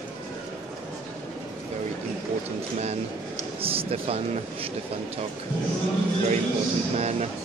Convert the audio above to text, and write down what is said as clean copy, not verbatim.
Very important man, Stefan Tock, very important man.